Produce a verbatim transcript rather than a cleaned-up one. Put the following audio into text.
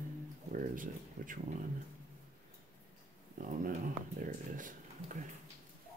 Where is it? Which one? Oh no, there it is. Okay.